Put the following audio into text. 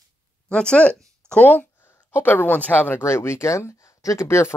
That's it. Cool. Hope everyone's having a great weekend. Drink a beer for